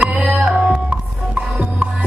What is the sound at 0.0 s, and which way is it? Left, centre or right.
Music, centre.